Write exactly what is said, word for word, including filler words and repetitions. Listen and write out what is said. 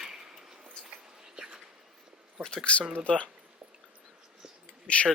Orta kısımda da bir şey.